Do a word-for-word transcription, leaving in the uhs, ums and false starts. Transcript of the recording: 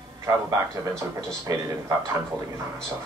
Travel back to events we participated in without time folding in on ourselves.